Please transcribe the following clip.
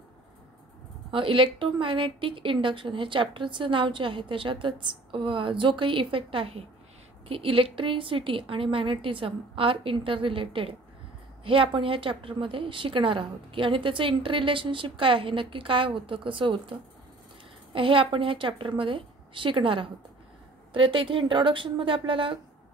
Electromagnetic induction हे चॅप्टरचं नाव जे आहे, त्याच्यातच जो काही इफेक्ट आहे की इलेक्ट्रिसिटी आणि magnetism are inter related, हे आपण ह्या चॅप्टरमध्ये शिकणार आहोत की आणि त्याचं इंटर रिलेशनशिप काय आहे, नक्की काय होतं, कसं होतं, हे आपण ह्या चॅप्टरमध्ये शिकणार आहोत. तर आता इथे इंट्रोडक्शनमध्ये आपल्याला